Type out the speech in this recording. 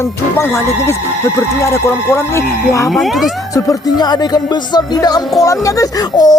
Cupang. Wah, lihat nih guys, sepertinya ada kolam-kolam nih. Wah, apaan tuh guys? Sepertinya ada ikan besar di dalam kolamnya guys. Oh.